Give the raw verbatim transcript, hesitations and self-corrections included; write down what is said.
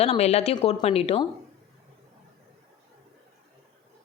நம்ம எல்லாத்தையும் கோட் பண்ணிட்டோம்.